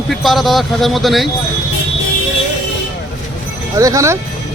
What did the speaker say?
Fit পায়রা দাদার খাঁচার মধ্যে নেই। আর এখানে?